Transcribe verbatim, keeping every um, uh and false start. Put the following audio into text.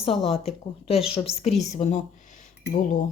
Салатику, теж, щоб скрізь воно було.